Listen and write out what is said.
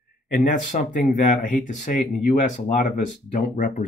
And that's something that, I hate to say it, in the U.S., a lot of us don't represent.